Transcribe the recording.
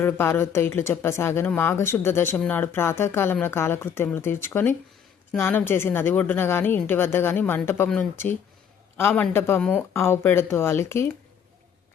పార్వతితో ఇట్లు చెప్పసాగాను. మాఘశుద్ధ దశమి నాడు ప్రాతకాలంలో కాలకృత్యములు తీర్చుకొని స్నానం చేసి నది ఒడ్డున గాని ఇంటి వద్ద గాని మంటపం నుంచి ఆ మంటపము ఆవు పేడతో అలికి.